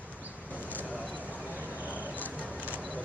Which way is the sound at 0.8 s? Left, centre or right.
Right.